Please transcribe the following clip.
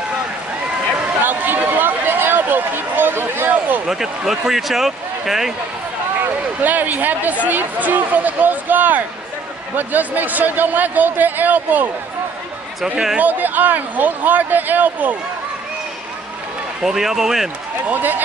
Now keep block the elbow. Keep holding the elbow. Look for your choke, okay? Clary, have the sweep two for the close guard. But just make sure don't let go the elbow. It's okay. Keep hold the arm. Hold hard the elbow. Pull the elbow in. Hold the